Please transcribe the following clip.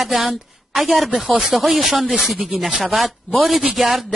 کردند اگر به خواسته هایشان رسیدگی نشود، بار دیگر.